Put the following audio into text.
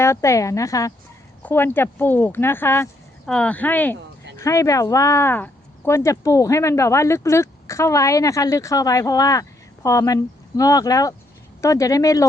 แล้วแต่นะคะ ควรจะปลูกนะคะ ให้แบบว่าควรจะปลูกให้มันแบบว่าลึกๆเข้าไว้นะคะ ลึกเข้าไว้เพราะว่าพอมันงอกแล้วต้นจะได้ไม่